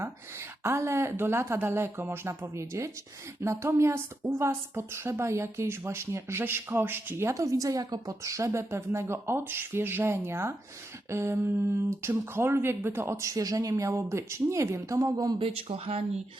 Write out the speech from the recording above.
Ale do lata daleko, można powiedzieć. Natomiast u Was potrzeba jakiejś właśnie rześkości. Ja to widzę jako potrzebę pewnego odświeżenia, czymkolwiek by to odświeżenie miało być. Nie wiem, to mogą być, kochani,